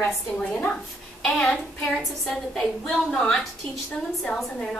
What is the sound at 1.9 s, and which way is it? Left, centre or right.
A woman's voice, centre.